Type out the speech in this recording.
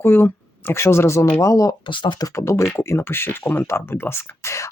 Якщо зрезонувало, поставте вподобайку і напишіть коментар, будь ласка.